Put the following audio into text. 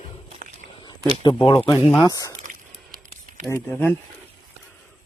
একটা বড় কাইন মাছ, এই দেখেন।